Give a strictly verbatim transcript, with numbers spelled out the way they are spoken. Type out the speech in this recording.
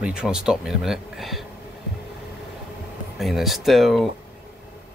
Try and stop me in a minute. I mean, there's still.